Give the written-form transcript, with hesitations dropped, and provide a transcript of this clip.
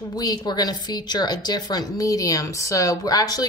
Week we're going to feature a different medium. So we're actually